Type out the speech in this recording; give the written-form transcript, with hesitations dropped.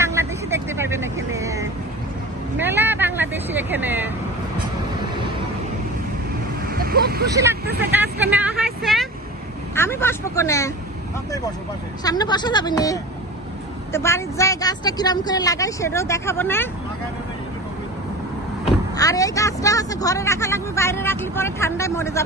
বাংলাদেশি দেখতে পাবেন এখানে, মেলা বাংলাদেশি এখানে। খুব খুশি লাগতেছে গাছটা নেওয়া হয়েছে। আমি বসবো কোনে? সামনে বসা যাবে নি? তো বাড়ির যাই গাছটা কিরম করে লাগাই সেটাও দেখাবো না। আর এই গাছটা হচ্ছে ঘরে রাখা লাগবে, বাইরে রাখলে পরে ঠান্ডায় মরে যাবে।